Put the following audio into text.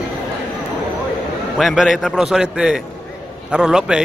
Pueden ver, ahí está el profesor Carlos López.